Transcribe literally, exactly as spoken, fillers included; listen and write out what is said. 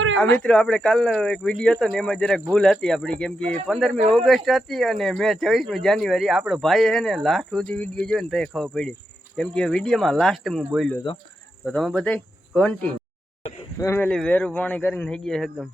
આ મિત્રો, આપણે કાલનો એક વિડીયો હતો ને, એમાં જરાક ભૂલ હતી આપણી, કેમ કે પંદરમી ઓગસ્ટ હતી અને મેં છવ્વીસમી જાન્યુઆરી. આપણો ભાઈ છે ને, લાસ્ટ સુધી વિડીયો જોયો ને તો એ ખબર પડી, કેમ કે વિડીયોમાં લાસ્ટ હું બોલ્યો હતો. તો તમે બધા કન્ટિન્યુ. ફેમિલી, વેરું પાણી કરીને થઈ ગયા એકદમ.